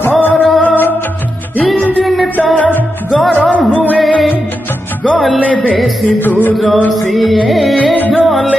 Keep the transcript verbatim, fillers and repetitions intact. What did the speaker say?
ଖରା ଇଞ୍ଜିନଟା ଗରମ ହୁଏ, ଗଲେ ବେଶୀ ଦୂର ସିଏ ଗଲେ।